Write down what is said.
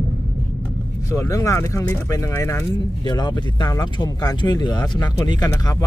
ส่วนเรื่องราวในครั้งนี้จะเป็นยังไงนั้น เดี๋ยวเราไปติดตามรับชมการช่วยเหลือสุนัขตัวนี้กันนะครับ